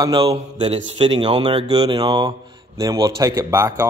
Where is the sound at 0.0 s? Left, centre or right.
Centre.